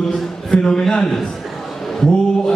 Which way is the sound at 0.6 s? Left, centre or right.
Left.